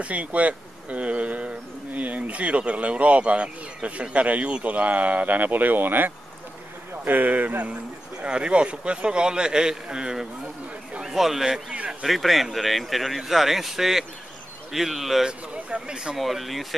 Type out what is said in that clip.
5 in giro per l'Europa per cercare aiuto da Napoleone, arrivò su questo colle e volle riprendere, interiorizzare in sé diciamo,